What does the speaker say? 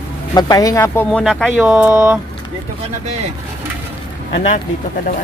Magpahinga po muna kayo. Dito ka na, be. Anak, dito ka daw.